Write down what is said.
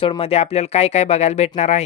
मध्ये आपल्याला काय काय बघायला भेटणार आहे.